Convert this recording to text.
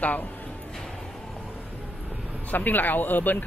Style. Something like our urban.